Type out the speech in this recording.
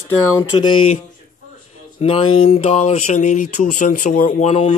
Down today, $9.82, so we're at 109.